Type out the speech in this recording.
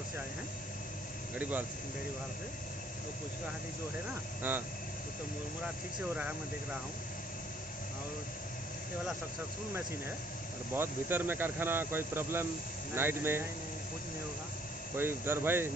से आए हैं। गढ़ीबहाल से। गढ़ीबहाल से। तो पुचका हाटी जो है ना, हाँ, वो तो मुरमुरा ठीक से हो रहा है, मैं देख रहा हूँ। और ये वाला सक्सेसफुल मशीन है। और बहुत भीतर में कारखाना, कोई प्रॉब्लम नाइट में? नहीं, कुछ नहीं होगा। कोई डर भय?